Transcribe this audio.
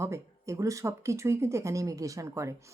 হবে, এগুলো সব কিছুই কিন্তু এখানে ইমিগ্রেশন করে।